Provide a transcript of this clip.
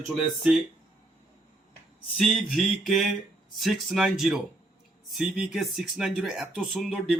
চলে এসেছি CVK 690, CVK 690, এত সুন্দর।